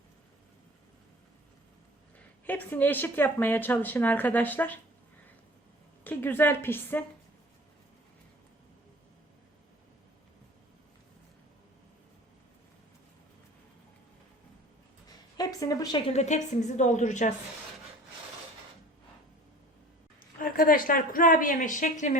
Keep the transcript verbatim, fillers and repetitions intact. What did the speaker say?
Hepsini eşit yapmaya çalışın arkadaşlar ki güzel pişsin. Hepsini bu şekilde tepsimizi dolduracağız. Arkadaşlar kurabiyeme şeklimi